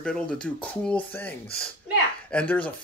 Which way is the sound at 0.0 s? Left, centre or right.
Centre.